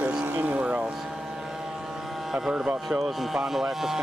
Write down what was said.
This anywhere else. I've heard about shows in Fond du Lac,